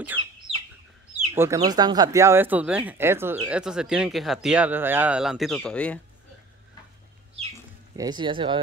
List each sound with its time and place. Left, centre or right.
1.3 s speech: centre
7.9 s speech: centre